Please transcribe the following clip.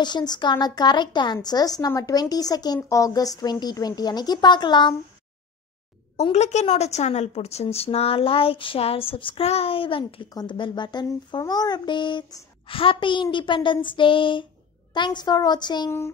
கொஷின்ஸ்க்கான correct answers நம்ம 22 August 2020 அன்னைக்கு பார்க்கலாம். உங்களுக்கு என்னோட சேனல் பிடிச்சிருந்துச்சுன்னா like, share, subscribe and click on the bell button for more updates. Happy Independence Day. Thanks for watching.